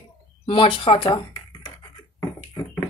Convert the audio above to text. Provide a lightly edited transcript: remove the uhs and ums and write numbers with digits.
Much hotter.